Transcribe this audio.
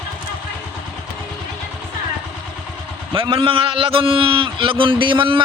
May man mga lagundi man.